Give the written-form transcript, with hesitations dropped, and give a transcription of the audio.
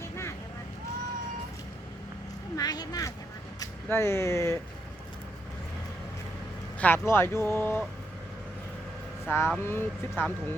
เฮ็ดหน้าแต่ว่า หมาเฮ็ดหน้าแต่ว่า ได้ ขาดร้อยอยู่33ถุง